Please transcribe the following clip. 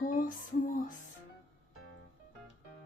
Космос.